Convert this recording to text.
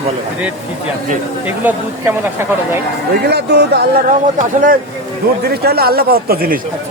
বলে। Red Friesian. জি। এগুলো দুধ কেমন আশা করা যায়? এগুলা দুধ আল্লাহর রহমত, আসলে দুধ জিনিসটা হলো আল্লাহ প্রদত্ত জিনিস।